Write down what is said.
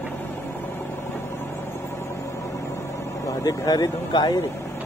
वहाँ देख घर हे धुन का हे रे।